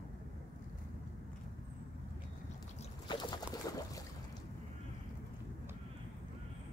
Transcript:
(no speech)